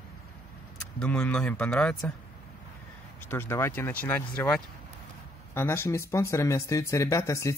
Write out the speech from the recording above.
Думаю, многим понравится. Что ж, давайте начинать взрывать. А нашими спонсорами остаются ребята с